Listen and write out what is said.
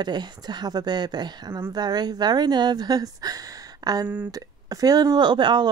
Ready to have a baby, and I'm very, very nervous and feeling a little bit all